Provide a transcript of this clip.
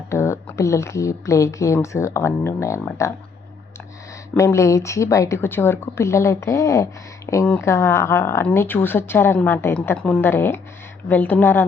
పిల్లలకి play games అవన్నీ ఉన్నాయన్నమాట. మేము లేచి బయటకు వచ్చే వరకు పిల్లలైతే ఇంకా అన్నీ చూసొచ్చారనమాట. ఇంతకు ముందరే వెళ్తున్నారు.